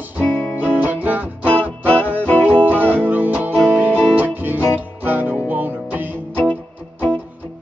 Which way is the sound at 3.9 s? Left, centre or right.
Centre.